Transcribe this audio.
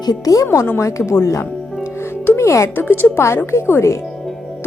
খেতে মনোময়কে বললাম, তুমি এত কিছু পারো কি করে?